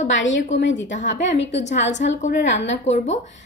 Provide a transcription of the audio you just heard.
বাড়িয়ে কমে দিতে হবে। আমি একটু ঝাল ঝাল করে রান্না করব।